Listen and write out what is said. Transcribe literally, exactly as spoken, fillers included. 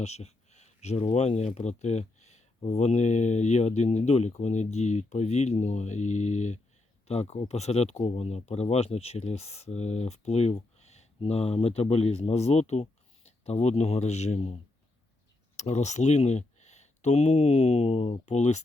Наших жирування, проте вони є один недолік, вони діють повільно і так опосередковано, переважно через е, вплив на метаболізм азоту та водного режиму рослини. Тому по листу.